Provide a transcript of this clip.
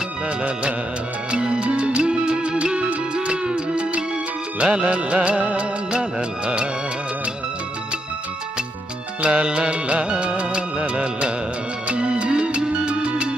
La la la la la la la la la la la la.